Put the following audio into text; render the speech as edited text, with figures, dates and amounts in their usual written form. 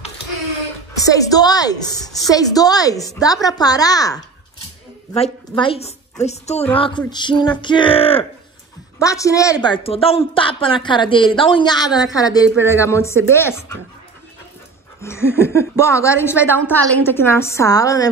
Vocês dois! Vocês dois! Dá pra parar? Vai estourar a cortina aqui! Bate nele, Bartô. Dá um tapa na cara dele. Dá uma unhada na cara dele pra ele largar a mão de ser besta. Bom, agora a gente vai dar um talento aqui na sala, né?